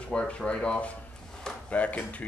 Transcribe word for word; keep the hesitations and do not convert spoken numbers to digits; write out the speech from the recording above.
Wipes right off back into.